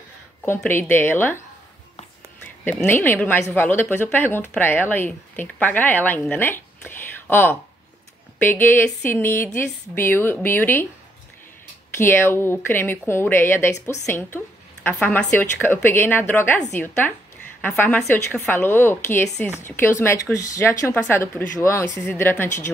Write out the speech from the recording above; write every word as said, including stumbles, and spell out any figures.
Comprei dela. Nem lembro mais o valor, depois eu pergunto pra ela e tem que pagar ela ainda, né? Ó, peguei esse Needs Beauty, que é o creme com ureia dez por cento. A farmacêutica, eu peguei na Drogasil, tá? A farmacêutica falou que esses, que os médicos já tinham passado pro João, esses hidratantes de